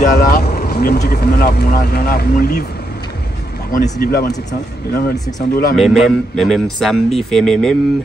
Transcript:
A la, m gen m tcheke fanm nan la pou yon lajan la, pou yon liv. M pa konnen si liv la vann 500, li vann 500 dola. Men menm sa m bi fè, men menm.